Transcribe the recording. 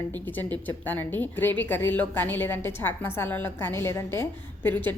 Kitchen tip చెప్తానండి. Gravy కర్రీల్లో కానీ, లేదంటే చాట్ మసాలాలో కానీ, లేదంటే పెరుగు చట్నీ.